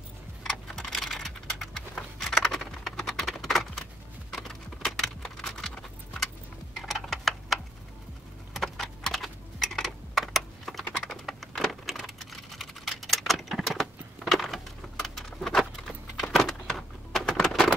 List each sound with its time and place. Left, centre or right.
0.4 s typing: centre
4.3 s keys jangling: centre
6.8 s a sound: centre
8.5 s typing: centre